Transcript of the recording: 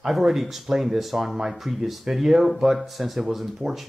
I've already explained this on my previous video, but since it was in Portuguese,